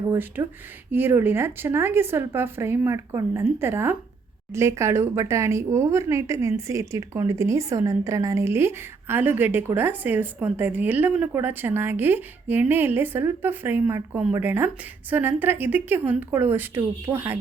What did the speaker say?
ಆಗುವಷ್ಟು ಈರುಳ್ಳಿನ ಚೆನ್ನಾಗಿ ಸ್ವಲ್ಪ ಫ್ರೈ ಮಾಡ್ಕೊಂಡ ನಂತರ ಕಡಲೆಕಾಳು, ಬಟಾಣಿ ಓವರ್ ನೈಟ್ ನೆನೆಸಿ ಎತ್ತಿಟ್ಕೊಂಡಿದ್ದೀನಿ. ಸೊ ನಂತರ ನಾನಿಲ್ಲಿ ಆಲೂಗಡ್ಡೆ ಕೂಡ ಸೇರಿಸ್ಕೊತಾ ಇದ್ದೀನಿ. ಎಲ್ಲವನ್ನು ಕೂಡ ಚೆನ್ನಾಗಿ ಎಣ್ಣೆಯಲ್ಲೇ ಸ್ವಲ್ಪ ಫ್ರೈ ಮಾಡ್ಕೊಂಬಿಡೋಣ. ಸೊ ನಂತರ ಇದಕ್ಕೆ ಹೊಂದ್ಕೊಳ್ಳುವಷ್ಟು ಉಪ್ಪು ಹಾಗೆ.